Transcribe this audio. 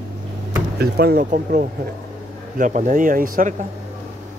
El pan lo compro en la panadería ahí cerca.